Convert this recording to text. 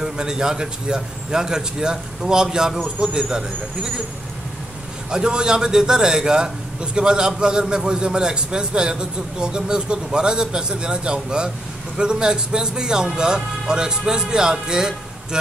मैंने यहाँ खर्च किया, यहाँ खर्च किया, तो वो आप यहाँ पे उसको देता रहेगा, ठीक है जी। और जब वो यहाँ पे देता रहेगा तो उसके बाद अब अगर मैं for example expense पे आ जाता हूँ तो अगर मैं उसको दोबारा जब पैसे देना चाहूँगा तो फिर तो मैं एक्सपेंस पे ही आऊँगा और एक्सपेंस पे आके जो।